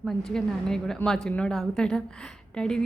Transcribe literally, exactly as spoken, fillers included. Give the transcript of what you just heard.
మంచిగా నాన్నయ్య కూడా, మా చిన్నోడు ఆగుతాడా డాడీ?